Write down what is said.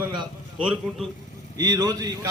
కోరుకుంటూ ఈ రోజు ఈ